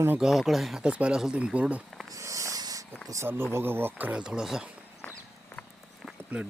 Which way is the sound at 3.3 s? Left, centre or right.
Right.